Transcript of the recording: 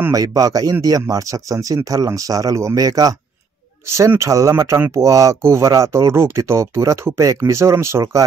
Mai bakah India hmarchhak chanchin thar langsar a luah mek a. Central lam atang pawha kuhvarah tawlhruk titawp tura thupek Mizoram sorkar.